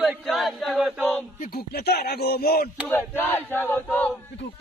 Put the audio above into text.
স্বাগতম। ভিক্ষুক নেতার আগমন। শুভেচ্ছায় স্বাগতম। ভিক্ষুক।